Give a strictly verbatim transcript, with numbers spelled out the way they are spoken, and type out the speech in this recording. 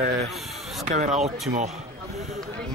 Schema era ottimo.